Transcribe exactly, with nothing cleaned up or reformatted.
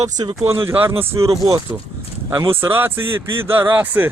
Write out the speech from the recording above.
Хлопці виконують гарно свою роботу. А мусора — це є підараси.